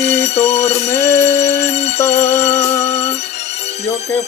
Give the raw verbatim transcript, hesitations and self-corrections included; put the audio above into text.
Tormenta. Yo que